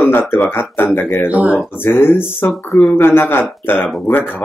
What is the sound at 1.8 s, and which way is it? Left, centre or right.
Speech, left.